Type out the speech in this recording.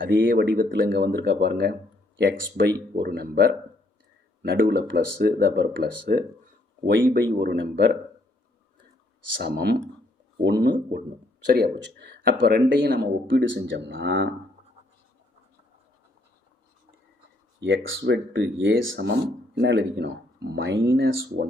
அதே வடிவத்தில் இங்கே வந்திருக்கா பாருங்கள். எக்ஸ் பை ஒரு நம்பர், நடுவில் ப்ளஸ்ஸு, தபர் plus, Y by ஒரு நம்பர் சமம் 1 1. சரியாக போச்சு. அப்போ ரெண்டையும் நம்ம ஒப்பீடு செஞ்சோம்னா எக்ஸ் வெட்டு ஏ சமம் என்ன எழுதிக்கணும்? -1.